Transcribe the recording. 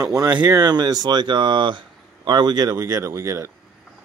When I hear him, it's like, all right, we get it, we get it, we get it.